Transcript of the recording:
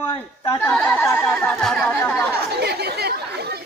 Ta ta ta ta ta ta ta ta ta.